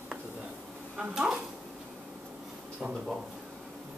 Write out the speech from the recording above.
To that. Uh-huh. From the bone.